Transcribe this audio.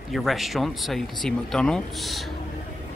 Your restaurant, so you can see McDonald's.